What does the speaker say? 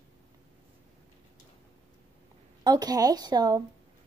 Okay, so.